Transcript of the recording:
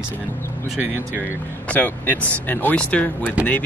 In. Let me show you the interior. So it's an Oyster with navy.